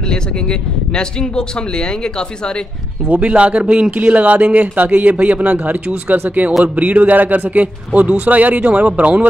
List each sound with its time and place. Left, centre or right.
0.1 s speech: centre
3.1 s a man's voice: right